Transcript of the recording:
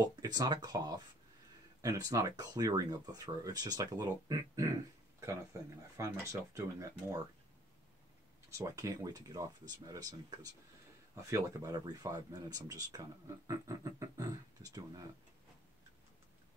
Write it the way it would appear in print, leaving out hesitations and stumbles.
It's not a cough, and it's not a clearing of the throat. It's just like a little kind of thing, and I find myself doing that more. So I can't wait to get off this medicine because I feel like about every 5 minutes I'm just kind of just doing that.